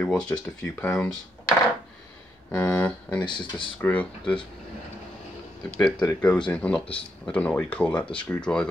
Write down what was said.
It was just a few pounds. And this is the screw, the bit that it goes in. Well, not this, I don't know what you call that, the screwdriver.